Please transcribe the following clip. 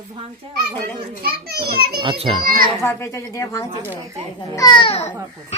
আচ্ছা। ঘর পেয়েছে দিয়ে ভাঙছে।